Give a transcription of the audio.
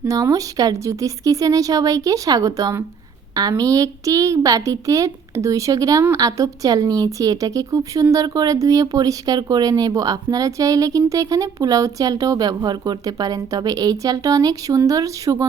নমস্কার, জ্যোতিষ কিচেনে সবাইকে স্বাগতম। আমি একটি বাটিতে 200 গ্রাম আতপ চাল নিয়েছি। এটাকে খুব সুন্দর করে ধুয়ে পরিষ্কার করে নেব। আপনারা চাইলে কিন্তু এখানে পোলাও চালটাও ব্যবহার করতে পারেন, তবে এই চালটা অনেক সুন্দর সুগন্ধ।